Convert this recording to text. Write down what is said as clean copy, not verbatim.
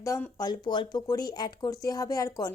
একদম অল্প অল্প করেই অ্যাড করতে হবে। আর।